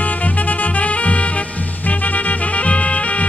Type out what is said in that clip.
(no speech)